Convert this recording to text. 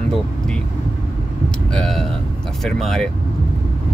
Di affermare.